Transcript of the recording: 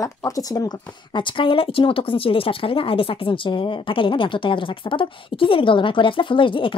Olib ketishingiz mumkin. Chiqqan yili 2019-yilda ishlab chiqarilgan, i5 8 поколение, bu ham to'rtta yadro, sakkizta поток, 250 dollar. Mana ko'ryapsizlar, Full HD ekran.